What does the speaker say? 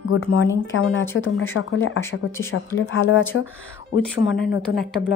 Good morning, কেমন আছো তোমরা সকলে? আশা করছি সকলে ভালো আছো। উইথ সুমনার নতুন একটা ব্লগ।